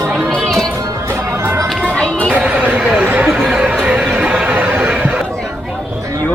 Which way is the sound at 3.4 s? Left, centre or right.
Centre.